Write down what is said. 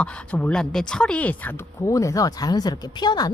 저 몰랐는데 철이 고온에서 자연스럽게 피어나는.